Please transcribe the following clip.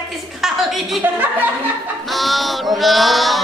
Sekali. Oh no.